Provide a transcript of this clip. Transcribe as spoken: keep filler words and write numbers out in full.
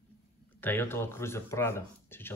Toyota Land Cruiser Prado. Сейчас.